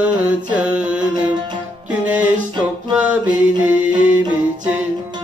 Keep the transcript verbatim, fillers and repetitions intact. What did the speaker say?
Açarım, güneş topla benim için.